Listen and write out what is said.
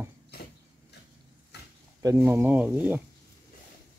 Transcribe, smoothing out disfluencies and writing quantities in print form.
Pé de mamão ali, ó.